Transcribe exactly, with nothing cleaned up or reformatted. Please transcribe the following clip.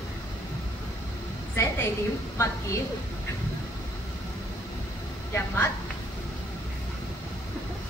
寫地點、物件、人物。